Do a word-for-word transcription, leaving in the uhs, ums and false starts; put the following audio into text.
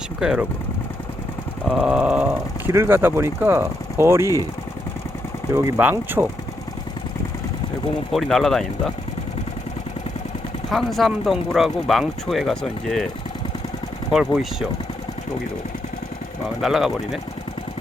안녕하십니까 여러분. 아, 길을 가다 보니까 벌이 여기 망초 여기 보면 벌이 날아다닌다. 환삼덩굴하고 망초에 가서 이제 벌 보이시죠? 저기도 막 날아가 버리네.